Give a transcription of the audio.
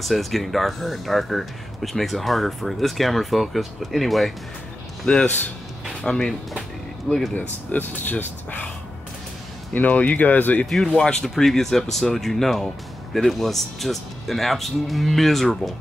I said, it's getting darker and darker, which makes it harder for this camera to focus. But anyway, this, I mean, look at this. This is just, you know, you guys, if you'd watched the previous episode, you know that it was just an absolute miserable.